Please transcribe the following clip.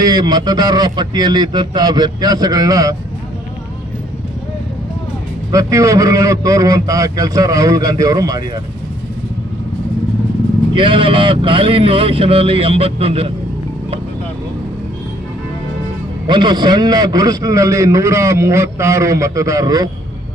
ಮತದಾರರ ಪಟ್ಟಿಯಲ್ಲಿ ಇದ್ದಂತಹ ವ್ಯತ್ಯಾಸಗಳನ್ನ ಪ್ರತಿಯೊಬ್ಬರಿಗೂ ತೋರುವಂತಹ ಕೆಲಸ ರಾಹುಲ್ ಗಾಂಧಿ ಅವರು ಮಾಡಿದ್ದಾರೆ. ಕೇವಲ ಖಾಲಿ ನಿವೇಶನದಲ್ಲಿ 81 ಮತದಾರರು, ಒಂದು ಸಣ್ಣ ಗುಡಿಸಲಿನಲ್ಲಿ 136 ಮತದಾರರು.